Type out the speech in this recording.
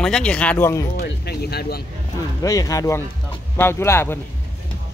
มันยังอีกห้าดวง โอ้ย ยังอีกห้าดวง เหลืออีกห้าดวง ครับ ว่าวจุฬาเพิ่น